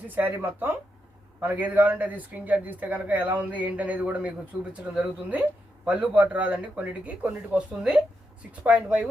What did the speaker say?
శారీ మొత్తం మనకి ఏది కావాలంటే అది స్క్రీన్ షాట్ తీస్తే కనుక ఎలా ఉంది ఏంటనేది కూడా మీకు చూపించడం జరుగుతుంది. పళ్ళు పాటు రాదండి కొన్నిటికి, కొన్నిటికి వస్తుంది. 6.5.